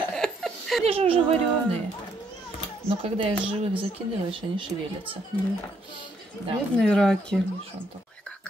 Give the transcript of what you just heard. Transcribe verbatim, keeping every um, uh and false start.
Они же уже вареные. Но когда из живых закидываешь, они шевелятся. Да. Да. Бедные раки. Видишь, он такой.